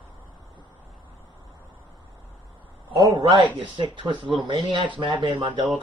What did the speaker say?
All right, you sick, twisted little maniacs. Madman Mondello